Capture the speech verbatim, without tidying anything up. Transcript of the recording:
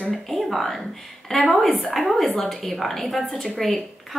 From Avon. And I've always, I've always loved Avon. Avon's such a great